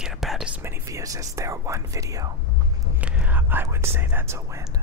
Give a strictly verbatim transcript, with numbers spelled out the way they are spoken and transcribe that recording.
Get about as many views as their one video. I would say that's a win.